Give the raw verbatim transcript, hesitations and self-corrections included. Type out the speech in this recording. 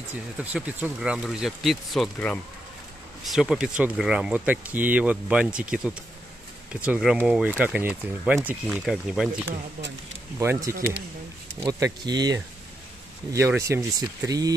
Это все пятьсот грамм, друзья, пятьсот грамм. Все по пятьсот грамм. Вот такие вот бантики тут пятьсот граммовые. Как они эти? Бантики? Никак не бантики. Да, бантики. Бантики. Вот такие. Евро семьдесят три.